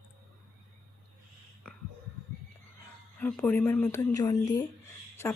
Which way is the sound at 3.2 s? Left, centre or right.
Centre.